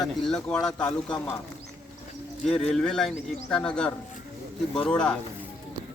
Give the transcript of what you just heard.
તિલકવાડા તાલુકામાં જે railway line એકતાનગરથી Baroda.